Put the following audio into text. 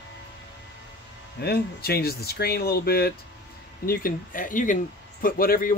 It changes the screen a little bit, and you can put whatever you